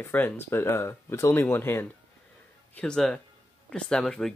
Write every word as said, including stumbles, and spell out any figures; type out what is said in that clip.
Friends, but uh, with only one hand. Because uh, I'm just that much of a